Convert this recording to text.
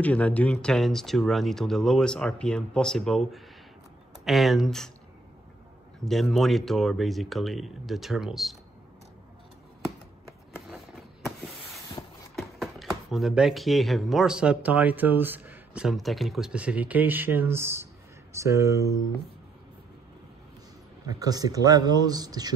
And I do intend to run it on the lowest RPM possible and then monitor basically the thermals. On the back here you have more subtitles, some technical specifications, so acoustic levels.